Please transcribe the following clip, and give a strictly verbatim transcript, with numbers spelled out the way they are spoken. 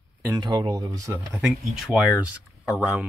In total, it was, uh, I think each wire's around